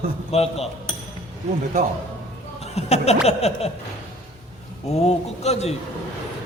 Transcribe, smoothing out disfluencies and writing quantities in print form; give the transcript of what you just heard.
뭐 할까? 이건 메타. 오, 끝까지.